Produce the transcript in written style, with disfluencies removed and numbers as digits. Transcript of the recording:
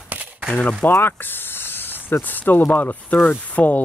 And in a box that's still about a third full.